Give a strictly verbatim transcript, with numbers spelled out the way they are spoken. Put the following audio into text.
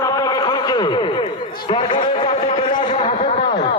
আপনাকে খুঁজছে, দরকার হয়েছে আপনি চলে আসুন হাসন ভাই।